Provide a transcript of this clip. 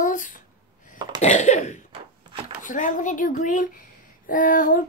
So now I'm going to do green. The whole.